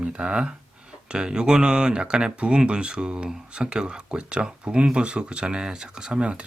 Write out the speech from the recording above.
입니다. 자, 요거는 약간의 부분 분수 성격을 갖고 있죠. 부분 분수 그 전에 잠깐 설명을 드릴게요.